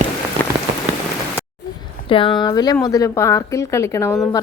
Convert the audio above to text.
രാവിലെ മുതൽ പാർക്കിൽ കളിക്കണമെന്നും.